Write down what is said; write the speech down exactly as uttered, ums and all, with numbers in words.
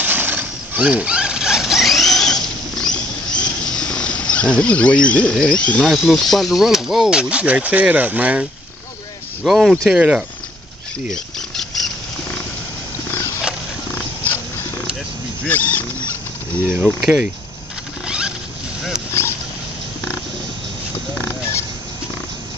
Man. Man, this is where you, yeah, it's a nice little spot to run. Whoa, you gotta tear it up, man. Go on, tear it up. Shit. That should be driven, dude. Yeah, okay.